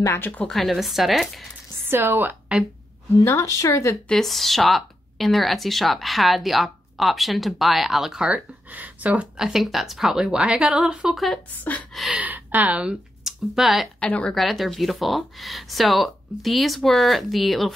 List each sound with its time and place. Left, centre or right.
0.2 s speech: left
0.5 s speech: centre
1.9 s a woman's voice: right
3.3 s speech: left
4.2 s speech: centre
8.3 s speech: right
9.4 s speech: centre
10.3 s a woman's voice: centre
11.5 s speech: left
12.2 s a woman's voice: right
13.2 s speech: centre
13.9 s speech: left
14.3 s speech: centre